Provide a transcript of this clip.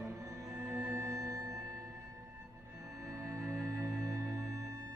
(no speech)